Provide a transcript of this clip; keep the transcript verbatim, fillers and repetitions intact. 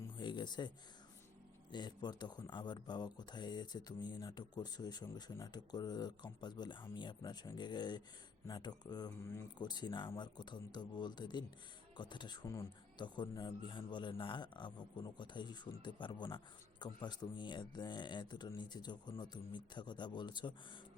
হয়ে গেছে। এরপর তখন আবার বাবা কোথায় গেছে, তুমি নাটক করছো, এর সঙ্গে সঙ্গে নাটক করে। কম্পাস বলে, আমি আপনার সঙ্গে নাটক করছি না, আমার কথা তো বলতে দিন, কথাটা শুনুন। তখন বিহান বলে, না, কোনো কথাই শুনতে পারবো না। কম্পাস, তুমি এতটা নিচে যখন তুমি মিথ্যা কথা বলছো।